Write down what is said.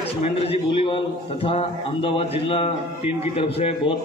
महेंद्र जी बोलीवाल तथा अहमदाबाद जिला टीम की तरफ से बहुत।